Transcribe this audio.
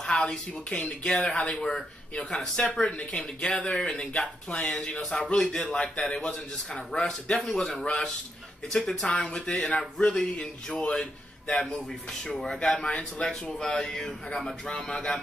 How these people came together, how they were, you know, kind of separate and they came together and then got the plans, you know. So I really did like that. It wasn't just kind of rushed. It definitely wasn't rushed. It took the time with it, and I really enjoyed that movie for sure. I got my intellectual value, I got my drama, I got